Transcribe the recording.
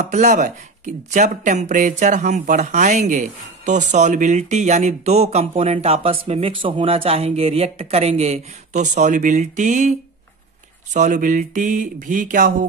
मतलब कि जब टेम्परेचर हम बढ़ाएंगे तो सॉल्युबिलिटी यानी दो कंपोनेंट आपस में मिक्स होना चाहेंगे, रिएक्ट करेंगे, तो सॉल्युबिलिटी भी क्या हो।